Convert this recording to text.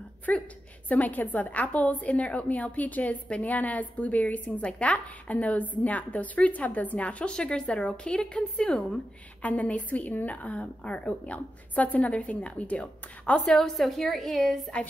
fruit. So my kids love apples in their oatmeal, peaches, bananas, blueberries, things like that. And those fruits have those natural sugars that are okay to consume, and then they sweeten our oatmeal. So that's another thing that we do. Also, so here is, I've